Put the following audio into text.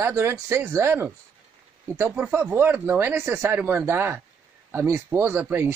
Durante 6 anos. Então, por favor, não é necessário mandar a minha esposa para